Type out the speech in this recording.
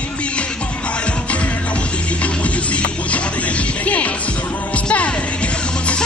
5, 4.